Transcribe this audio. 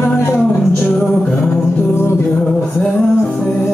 Don't you go to your.